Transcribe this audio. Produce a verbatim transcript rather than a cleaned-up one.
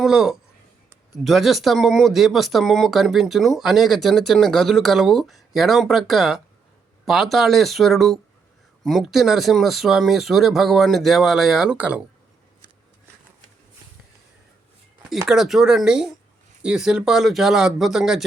లో ధ్వజస్తంభము, దీపస్తంభము కనిపించును. అనేక చిన్న చిన్న గదులు కలవు. ఎడమ ప్రక్క పాతాళేశ్వరుడు, ముక్తి నరసింహస్వామి, సూర్యభగవాని దేవాలయాలు కలవు. ఇక్కడ చూడండి, ఈ శిల్పాలు చాలా అద్భుతంగా.